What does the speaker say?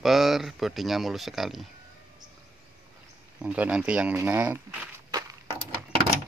Bodinya mulus sekali. Monggo nanti yang minat.